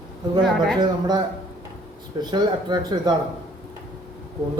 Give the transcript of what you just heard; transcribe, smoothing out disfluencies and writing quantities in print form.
അതുപോലെ പക്ഷേ നമ്മുടെ സ്പെഷ്യൽ അട്രാക്ഷൻ ഇതാണ്.